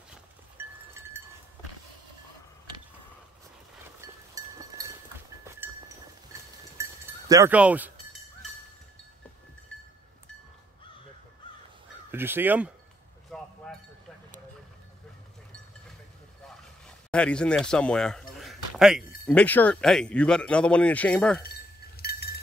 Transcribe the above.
There it goes. Did you see him? I saw a flash for a second, but I couldn't make a good shot. He's in there somewhere. Hey, make sure, hey, you got another one in your chamber?